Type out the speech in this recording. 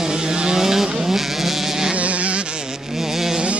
(no speech)